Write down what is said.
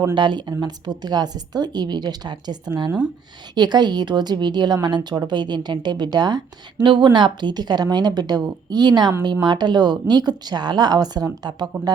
ఉండాలి అని మనస్ఫూర్తిగా ఆశిస్తూ ఈ వీడియో స్టార్ట్ చేస్తున్నాను. ఇక ఈరోజు వీడియోలో మనం చూడబోయేది ఏంటంటే, బిడ్డ, నువ్వు నా ప్రీతికరమైన బిడ్డవు. ఈ మాటలో నీకు చాలా అవసరం. తప్పకుండా.